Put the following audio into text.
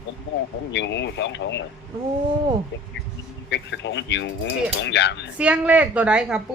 ผมหิ้วหูสองถุงเลย โอ้ เก็บใส่ถุงหิ้วหู ถุงยาง เสี่ยงเลขตัวใดครับ